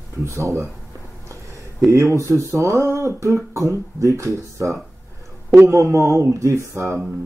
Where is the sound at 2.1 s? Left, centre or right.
Right.